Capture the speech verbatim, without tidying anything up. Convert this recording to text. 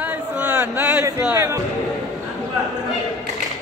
Nice one, nice one.